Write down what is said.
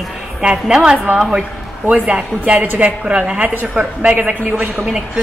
Tehát nem az van, hogy hozzá kutyát, de csak ekkora lehet, és akkor beérkezek Lióba, és akkor mindenki.